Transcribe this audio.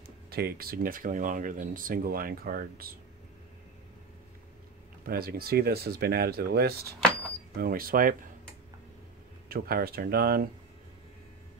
Take significantly longer than single line cards. But as you can see, this has been added to the list. When we swipe, tool power is turned on.